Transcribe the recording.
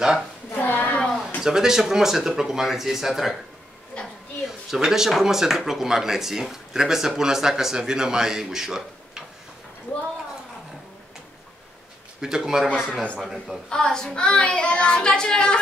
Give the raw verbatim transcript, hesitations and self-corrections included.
Da? Da. Să vedeți ce frumos se întâmplă cu magneții, ei se atrag. Da. Să vedeți ce frumos se întâmplă cu magneții. Trebuie să pun ăsta ca să-mi vină mai ușor. Wow. Uite cum a rămas în magnetul ăla. Sunt aceleași.